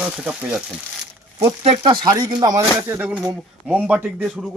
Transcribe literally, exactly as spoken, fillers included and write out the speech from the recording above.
সেটা পেয়ে যাচ্ছেন। প্রত্যেকটা শাড়ি কিন্তু আমাদের কাছে দেখুন, মোম- মোমবাটিক দিয়ে শুরু।